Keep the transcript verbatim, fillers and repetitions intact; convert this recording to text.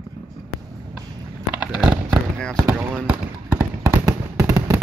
Okay, two and a halfs are going.